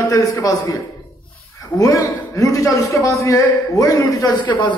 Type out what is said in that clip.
तेल इसके पास भी है, वही न्यूट्रीचार्ज उसके पास भी है, वही न्यूट्रीचार्ज इसके पास।